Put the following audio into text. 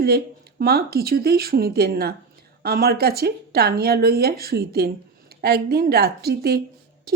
মা কিছুতেই শুনিতেন না, আমার কাছে টানিয়া লইয়া শুইতেন। একদিন রাত্রিতে কি